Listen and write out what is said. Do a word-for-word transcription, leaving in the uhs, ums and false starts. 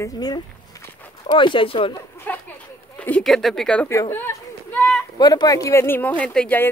Miren. Hoy sí hay sol. ¿Y qué te pica los piojos? Bueno, pues aquí venimos, gente, ya.